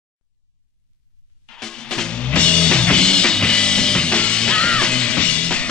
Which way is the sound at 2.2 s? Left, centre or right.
Left.